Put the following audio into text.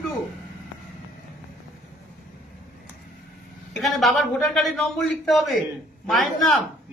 এখানে বাবার ভোটার কার্ডের নম্বর লিখতে হবে, মায়ের নাম।